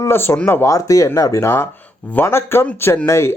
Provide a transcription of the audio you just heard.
சொன்ன வார்த்தையே என்ன அப்படின்னா, வணக்கம் சென்னை.